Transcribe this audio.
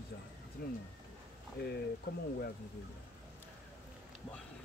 Di nou non, kòman ou wè avni peyi a? Bon.